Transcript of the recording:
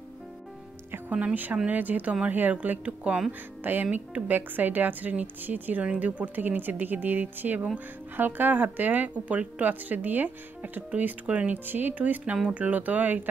এখন আমি সামনে যেহেতু আমার হেয়ারগুলো একটু কম, তাই আমি একটু ব্যাক সাইডে আঁচড়ে নিচ্ছি, চিরুনি দিয়ে উপর থেকে নিচের দিকে দিয়ে দিচ্ছি এবং হালকা হাতে উপর একটু আঁচড়ে দিয়ে একটা টুইস্ট করে নিচ্ছি। টুইস্ট না, মূলত এটা।